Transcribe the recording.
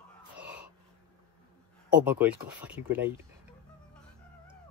Oh my god, he's got a fucking grenade.